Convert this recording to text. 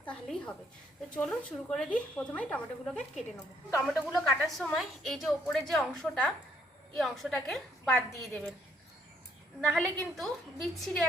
তাহলেই হবে। তো চলুন শুরু করে দিই। প্রথমেই টমেটোগুলোকে কেটে নেবো। টমেটোগুলো কাটার সময় এই যে ওপরের যে অংশটা, এই অংশটাকে বাদ দিয়ে দেবেন, নাহলে কিন্তু বিচ্ছিরি।